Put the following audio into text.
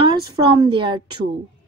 From there too.